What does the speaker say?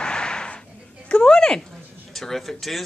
Good morning. Terrific Tuesday.